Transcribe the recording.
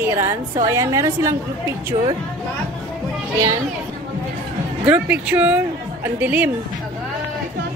So, ayan, meron silang group picture. Ayan. Group picture, ang dilim.